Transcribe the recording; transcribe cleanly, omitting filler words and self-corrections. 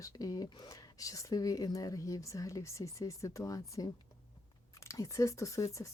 І щасливій енергії взагалі всій цій ситуації. І це стосується.